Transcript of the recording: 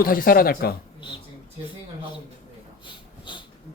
다시 살아날까? 그냥 지금 재생을 하고 있는데.